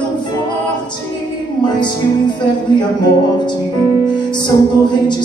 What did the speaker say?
Tão forte, mais que o inferno e a morte, são torrentes.